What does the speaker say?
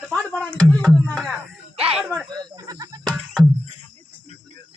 பாட்டு பாடா, நீ சொல்லி கொடுத்தாங்க. பாடு பாடு.